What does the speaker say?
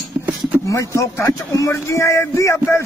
میتھوں گھٹ عمر دیاں ایہہ وی آپے۔